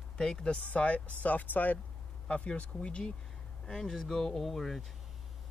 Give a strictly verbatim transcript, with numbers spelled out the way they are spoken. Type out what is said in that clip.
Take the si- soft side of your squeegee and just go over it.